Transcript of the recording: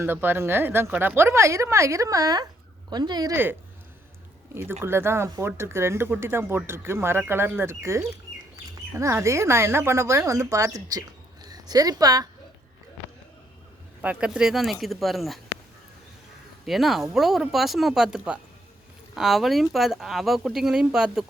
அந்த பாருங்க, இதான் கொடா. பொறுமா, இருமா இருமா, கொஞ்சம் இரு. இதுக்குள்ளே தான் போட்டிருக்கு. ரெண்டு குட்டி தான் போட்டிருக்கு. மர கலரில் இருக்குது. ஆனால் அதே நான் என்ன பண்ண போறேன்னு வந்து பார்த்துடுச்சு. சரிப்பா, பக்கத்துலேயே தான் நிற்கிது பாருங்க. ஏன்னா அவ்வளோ ஒரு பாசமாக பார்த்துப்பா. அவளையும் அவ குட்டிங்களையும் பார்த்து.